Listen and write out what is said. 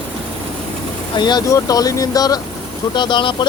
અહીંયા જુઓ, ટોલીની અંદર છૂટા દાણા પડે.